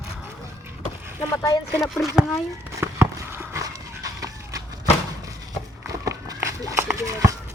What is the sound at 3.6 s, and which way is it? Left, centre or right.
Dog, right.